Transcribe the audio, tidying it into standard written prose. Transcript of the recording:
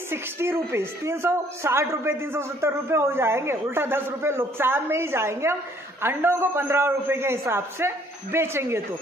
60 rupees, 360 रुपये, 370 रुपये हो जाएंगे। उल्टा 10 रुपये नुकसान में ही जाएंगे हम अंडों को 15 रुपये के हिसाब से बेचेंगे तो।